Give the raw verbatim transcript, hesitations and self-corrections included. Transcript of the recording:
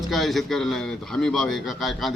काय शेतकऱ्यांना हमी भाव आहे का काय कांदे?